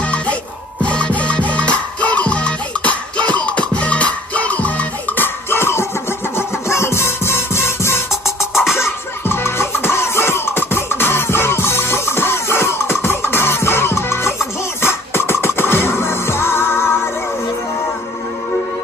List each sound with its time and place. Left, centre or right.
0.0 s music: left
8.1 s music: centre
8.7 s music: left